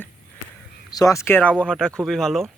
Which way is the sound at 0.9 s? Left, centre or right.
Left.